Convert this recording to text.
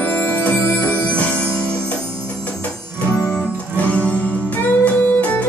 (no speech)